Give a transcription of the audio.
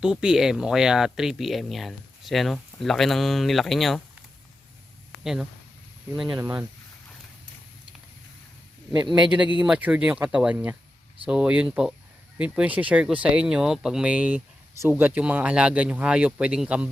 2 PM o kaya 3 PM yan. So yan oh, ang laki ng nilaki niya oh. Yan oh. Tingnan nyo naman. Medyo nagiging mature din yung katawan niya. So yun po. Yun po yung share ko sa inyo. Pag may sugat yung mga alaga yung hayop, pwedeng